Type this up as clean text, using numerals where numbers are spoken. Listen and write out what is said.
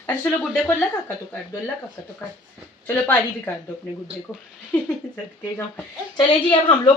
अच्छा चलो गुड्डे को अल्लाह काका तो कर दो, अल्लाह काका तो कर, चलो पारी भी कर दो अपने गुड्डे को। सदके जाऊँ। चलें जी अब हम लोग।